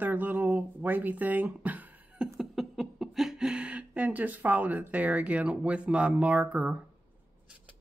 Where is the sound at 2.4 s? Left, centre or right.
Centre.